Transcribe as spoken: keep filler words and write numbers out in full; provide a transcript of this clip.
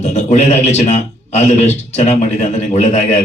ಒಳ್ಳೇದಾಗ್ಲಿ ಚಿನ್ನ, all the best. ಚೆನ್ನಾಗಿ ಮಾಡಿದೆ ಅಂದ್ರೆ ನಿಂಗೆ ಒಳ್ಳೇದಾಗೆ.